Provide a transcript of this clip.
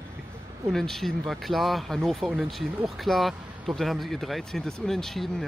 Unentschieden war klar, Hannover unentschieden auch klar. Ich glaube, dann haben sie ihr 13. Unentschieden.